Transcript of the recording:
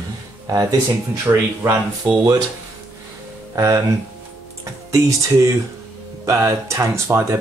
This infantry ran forward. These two tanks fired their